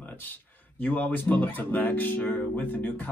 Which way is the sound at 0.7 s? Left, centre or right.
Centre.